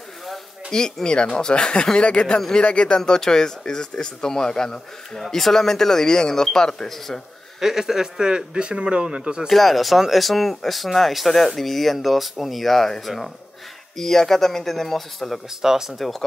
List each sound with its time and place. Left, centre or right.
0.7 s speech: centre
3.0 s speech: centre
7.6 s speech: centre
9.5 s speech: centre
15.6 s speech: centre